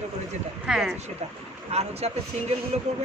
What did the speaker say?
করে যেটা, হ্যাঁ। সেটা। আর হচ্ছে আপনার সিঙ্গেলগুলো পড়বে।